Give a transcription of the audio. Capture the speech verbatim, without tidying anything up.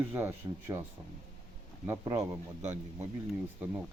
Ближайшим часом направимо дані мобільні установки.